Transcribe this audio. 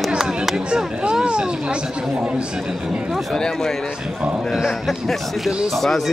Muito bom! A senhora é a mãe, né? Se denunciou. Quase.